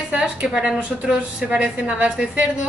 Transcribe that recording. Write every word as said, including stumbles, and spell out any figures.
Que para nosotros se parecen a las de cerdo.